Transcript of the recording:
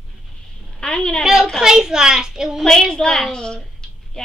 I'm gonna No, clay's last. It will Clay is last.